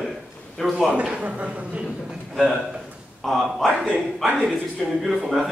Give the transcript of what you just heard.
There was a lot of I think it's extremely beautiful.